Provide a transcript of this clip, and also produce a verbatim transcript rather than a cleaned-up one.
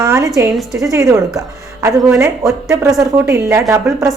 നാല് chain stitch ചെയ്ത് കൊടുക്കുക. അതുപോലെ ഒറ്റ പ്രഷർ ഫൂട്ട് ഇല്ല, ഡബിൾ പ്രഷർ.